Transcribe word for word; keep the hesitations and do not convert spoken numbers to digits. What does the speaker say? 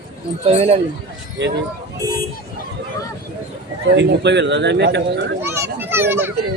ముప్పై వేలు అడిగింది. ఏది? దీనికి ముప్పై వేలు దాని మీద? ముప్పై వేలు అడిగితే.